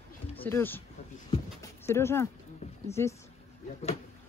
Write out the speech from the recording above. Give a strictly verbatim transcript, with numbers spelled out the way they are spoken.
Сереж, Сережа, здесь.